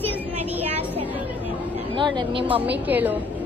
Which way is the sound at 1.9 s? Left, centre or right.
Centre.